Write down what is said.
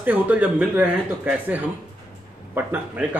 सस्ते होटल जब मिल रहे हैं तो कैसे हम पटना, मैंने कहा।